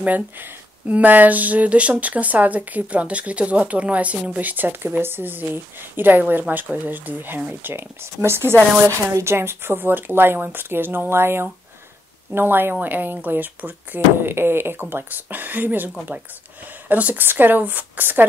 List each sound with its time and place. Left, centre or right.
0.0 s speech: right
7.7 s speech: right